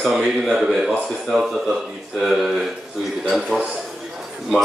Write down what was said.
Werkzaamheden hebben wij vastgesteld dat dat niet zo evident was. Maar